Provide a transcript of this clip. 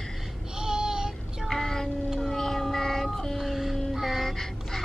안 내면 진다.